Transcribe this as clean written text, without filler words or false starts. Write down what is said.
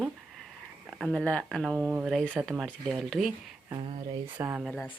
ಆಮೇಲೆ ನಾವು ರೈಸ್ ಅಂತ ಮಾಡಿಸಿದ್ದೇವಲ್ರಿ, ರೈಸ ಆಮೇಲೆ.